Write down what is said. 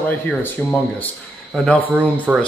Right here is humongous. Enough room for a